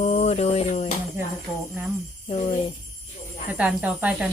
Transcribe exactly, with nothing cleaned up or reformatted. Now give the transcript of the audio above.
โดยโดย มันเชื่อลูกโปกน้ำ โดย แต่ตอนต่อไปตอน